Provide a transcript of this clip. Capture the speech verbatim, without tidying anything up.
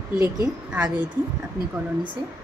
लेके आ गई थी अपनी कॉलोनी से।